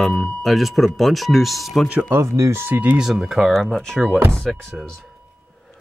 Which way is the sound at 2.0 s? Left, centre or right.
Right.